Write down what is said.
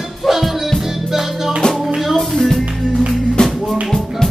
Trying to get back on your feet one more time.